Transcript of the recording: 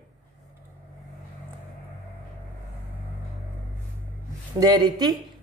ಇದೇ ರೀತಿ.